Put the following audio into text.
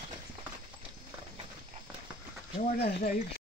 Tem uma dessas aí.